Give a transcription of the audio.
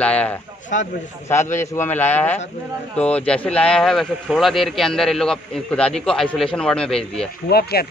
लाया है 7 बजे सुबह में लाया है। तो जैसे लाया है वैसे थोड़ा देर के अंदर ये लोग इसको दादी को आइसोलेशन वार्ड में भेज दिया। हुआ क्या?